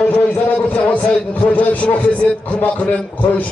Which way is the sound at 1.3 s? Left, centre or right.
Left.